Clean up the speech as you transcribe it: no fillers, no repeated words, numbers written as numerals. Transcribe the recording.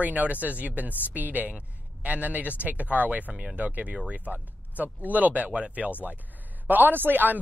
Notices you've been speeding, and then they just take the car away from you and don't give you a refund. It's a little bit what it feels like. But honestly, I'm